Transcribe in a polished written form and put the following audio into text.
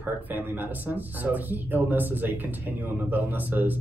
Park Family Medicine. So heat illness is a continuum of illnesses.